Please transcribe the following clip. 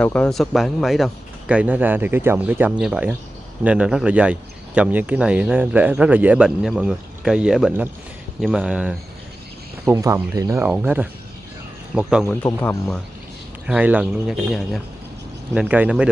Đâu có xuất bán mấy đâu. Cây nó ra thì cái trồng cái chăm như vậy á, nên là rất là dày. Trồng như cái này nó rất là dễ bệnh nha mọi người, cây dễ bệnh lắm. Nhưng mà phun phòng thì nó ổn hết rồi. Một tuần mình phun phòng mà 2 lần luôn nha cả nhà nha, nên cây nó mới được.